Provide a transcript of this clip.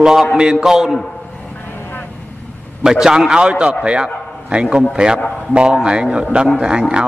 លាប់មានកូន បើចង់ឲ្យតប្រាប់ឯង កុំប្រាប់បងឯងឲ្យដឹងតែអញ។